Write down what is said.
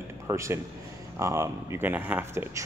Person. You're going to have to